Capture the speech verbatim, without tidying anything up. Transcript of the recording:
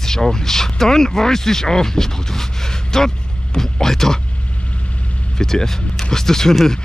Ich auch nicht. Dann weiß ich auch nicht, Bruder. Dann, oh, Alter. W T F. Was ist das für eine